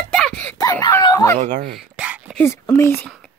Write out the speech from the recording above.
No lo agarres. That is amazing.